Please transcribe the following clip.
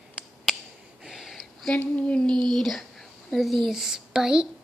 Then you need one of these spikes.